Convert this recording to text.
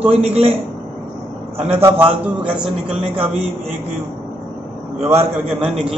तो ही निकले, अन्यथा फालतू घर से निकलने का भी एक व्यवहार करके न निकले।